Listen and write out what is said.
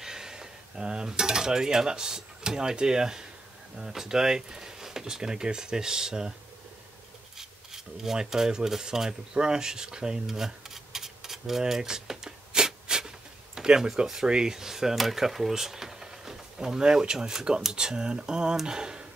So yeah, that's the idea today. Just going to give this wipe over with a fibre brush, just clean the legs. Again, we've got three thermocouples on there, which I've forgotten to turn on.